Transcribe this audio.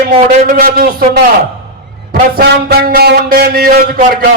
3 ఏళ్లుగా చూస్తున్నా ప్రశాంతంగా ఉండే నియోజకవర్గం.